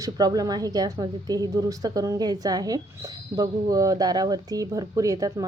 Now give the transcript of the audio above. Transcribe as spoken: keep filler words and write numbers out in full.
Problem आहे गॅसमध्ये, तेही दुरुस्त करून घ्यायचं आहे. बघू, दारावरती भरपूर येतात.